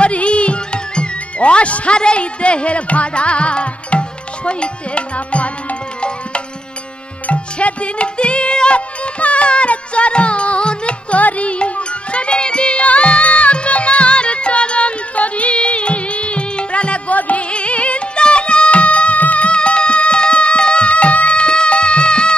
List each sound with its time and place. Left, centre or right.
0.0 s music: left
7.3 s music: left
11.1 s music: left
17.1 s music: left
17.5 s music: left
19.5 s music: left